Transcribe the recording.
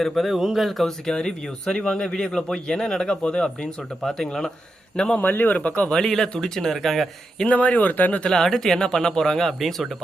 இருப்பது உங்கள் கௌசிகா ரிவ்யூ. சரி வாங்க வீடியோக்குள்ள போய் என்ன நடக்க போகுது அப்படின்னு சொல்லிட்டு பார்த்தீங்களா, நம்ம மல்லி ஒரு பக்கம் வழியில துடிச்சுன்னு இருக்காங்க. இந்த மாதிரி ஒரு தருணத்தில் அடுத்து என்ன பண்ண போறாங்க அப்படின்னு சொல்லிட்டு.